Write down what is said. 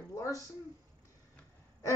Larsson.